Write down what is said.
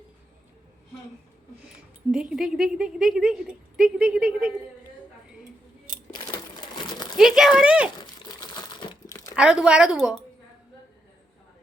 দেখি দেখি দেখি দেখি দেখি দেখি দেখি দেখি দেখি দেখি, ये क्या हो रे? আরো দেবো, আরো দেবো।